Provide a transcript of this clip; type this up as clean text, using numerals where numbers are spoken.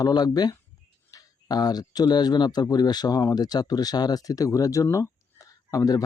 ভালো লাগবে। আর চলে আসবেন আপনার পরিবার সহ আমাদের চাঁদপুরের শাহরাস্তিতে ঘোরার জন্য। আমাদের।